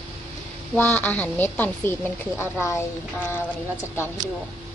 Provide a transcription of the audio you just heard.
ว่าอาหารเม็ดปั่นฟีดมันคืออะไร วันนี้เราจัดการให้ดู